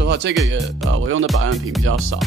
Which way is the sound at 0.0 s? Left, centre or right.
Right.